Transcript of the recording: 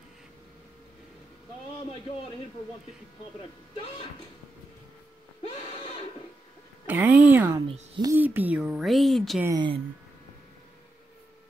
Oh my god, I hit him for 150 pump and I'm... Ah! Ah! Damn, he be raging.